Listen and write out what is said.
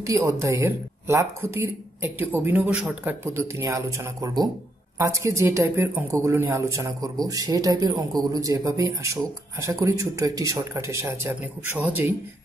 অধ্যায়ের লাভ ক্ষতির একটি অভিনব শর্টকাট পদ্ধতি নিয়ে আলোচনা করব। আজকে যে টাইপের অঙ্কগুলো নিয়ে আলোচনা করব সেই টাইপের অঙ্কগুলো যেভাবেই আসুক, আশা করি ছোট্ট একটি শর্টকাটের সাহায্যে আপনি খুব সহজেই